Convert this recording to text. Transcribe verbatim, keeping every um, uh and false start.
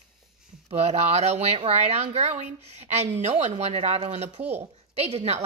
But Otto went right on growing, and no one wanted Otto in the pool. They did not